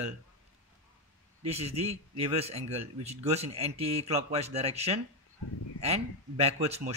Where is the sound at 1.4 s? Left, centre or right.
Centre.